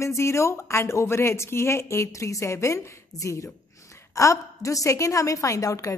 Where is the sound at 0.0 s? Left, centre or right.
Left.